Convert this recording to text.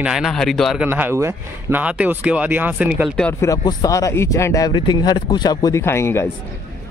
नहाए ना, हरिद्वार का नहाए हुए हैं, नहाते उसके बाद यहाँ से निकलते हैं और फिर आपको सारा each and everything हर कुछ आपको दिखाएंगे गाइस।